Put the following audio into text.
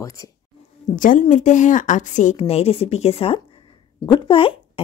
पहुँचे। जल्द मिलते हैं आपसे एक नई रेसिपी के साथ। Good bye.